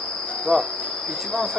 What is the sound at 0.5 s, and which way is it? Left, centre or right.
Cricket, centre.